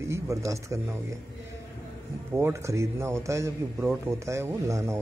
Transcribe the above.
बर्दाश्त करना हो गया। बॉट खरीदना होता है, जबकि ब्रॉट होता है वो लाना।